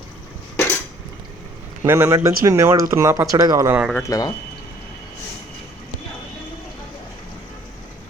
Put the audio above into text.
నేను నిన్నటి నుంచి నిన్నేం అడుగుతున్నా, పచ్చడే కావాలని అడగట్లేదా?